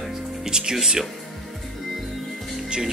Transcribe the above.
1級っすよ。12。